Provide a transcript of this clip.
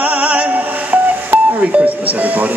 Merry Christmas, everybody.